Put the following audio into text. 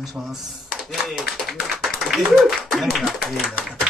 いします。何がなんだ。